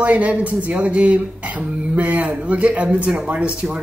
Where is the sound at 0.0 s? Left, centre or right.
Right.